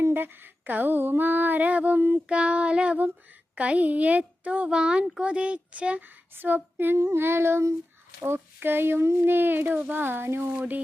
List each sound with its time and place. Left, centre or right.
0.1 s female singing: right
2.1 s child singing: centre
3.5 s speech: right
6.0 s female singing: right
6.9 s child singing: right
8.2 s female singing: right
10.5 s speech: right